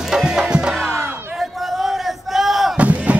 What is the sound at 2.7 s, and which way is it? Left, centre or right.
Slam, right.